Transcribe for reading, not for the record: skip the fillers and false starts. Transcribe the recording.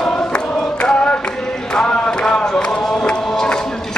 立ち上がろう。